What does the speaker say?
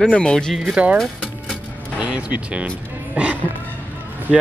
An emoji guitar? It needs to be tuned. Yeah.